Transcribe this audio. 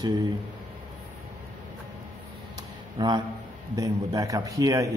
2. Right, then we're back up here.